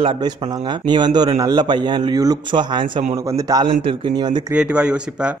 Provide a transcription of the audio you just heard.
Advice பண்ணாங்க. நீ வந்து ஒரு நல்ல பையன், you look so handsome, உனக்கு வந்து டேலண்ட் இருக்கு, நீ வந்து கிரியேட்டிவாக யோசிப்ப.